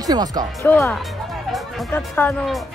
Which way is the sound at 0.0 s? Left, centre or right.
Centre.